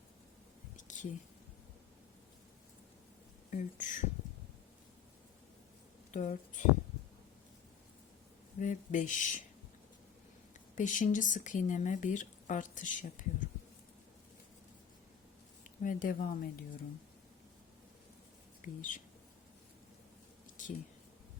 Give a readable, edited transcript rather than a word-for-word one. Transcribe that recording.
2, 3, 4 ve 5. 5. sık iğneme bir artış yapıyorum. Ve devam ediyorum. 1, 2,